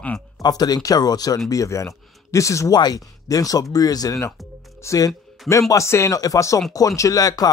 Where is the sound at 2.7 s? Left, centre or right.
Left.